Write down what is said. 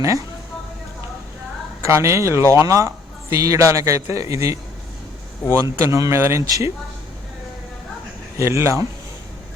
కానీ లోన తీయడానికైతే ఇది వంతెన మీద నుంచి వెళ్ళాం.